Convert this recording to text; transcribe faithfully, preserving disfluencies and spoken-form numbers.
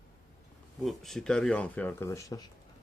Bu stereo amfi arkadaşlar.